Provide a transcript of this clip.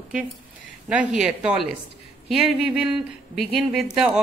Okay. Now here tallest. Here we will begin with the